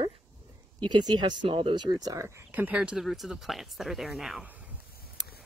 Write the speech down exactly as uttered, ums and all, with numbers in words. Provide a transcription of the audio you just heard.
You can see how small those roots are compared to the roots of the plants that are there now.